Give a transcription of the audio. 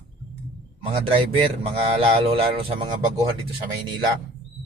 Mga driver, mga lalo-lalo sa mga baguhan dito sa Maynila.